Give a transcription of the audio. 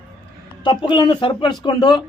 ತಪ್ಪುಗಳನ್ನು ಸರಿಪಡಿಸ್ಕೊಂಡು.